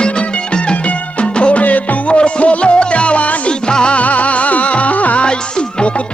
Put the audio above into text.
ওরে দুয়ার খোলো দেওয়ানি ভাই, মোক।